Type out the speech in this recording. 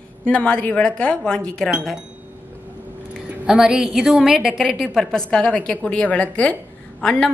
இந்த மாதிரி விளக்கை வாங்கிக்கிறாங்க. அது மாதிரி இதுவுமே டெக்கரேட்டிவ் பர்பஸ்க்காக வைக்கக்கூடிய விளக்கு. அன்னம்.